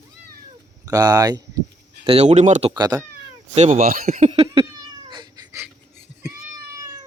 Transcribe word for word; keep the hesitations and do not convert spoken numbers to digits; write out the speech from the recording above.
काय त्याच्या उडी मारतो का आता? ए बाबा.